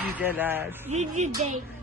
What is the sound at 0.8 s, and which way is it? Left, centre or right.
Speech, right.